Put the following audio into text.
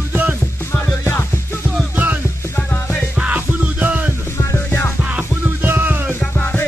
Nou donn maloya, fo nou donn kabaré. Ah, fo nou donn maloya. Ah, fo nou donn kabaré.